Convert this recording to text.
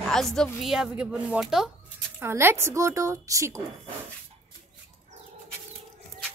As the we have given water. Now let's go to Chiku.